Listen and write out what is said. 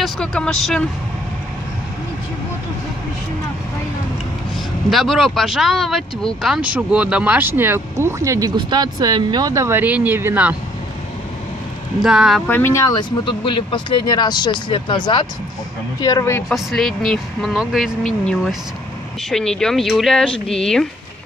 Сколько машин? Ничего тут запрещена стоянка. Добро пожаловать в вулкан Шуго. Домашняя кухня, дегустация меда, варенье, вина. Да, поменялось. Мы тут были в последний раз 6 лет назад. Первый и последний. Много изменилось. Еще не идем. Юля, жди.